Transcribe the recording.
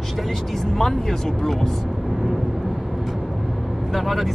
Stelle ich diesen Mann hier so bloß? Und dann hat er